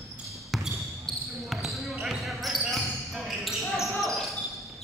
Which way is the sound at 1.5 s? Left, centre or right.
Centre.